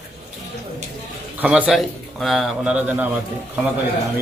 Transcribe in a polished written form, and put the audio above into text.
ক্ষমা চাই, ওনারা যেন আমাকে ক্ষমা করে দেন। আমি।